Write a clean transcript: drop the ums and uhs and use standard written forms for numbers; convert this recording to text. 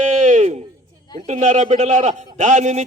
వింటున్నారా బిడ్డలారా? దానిని.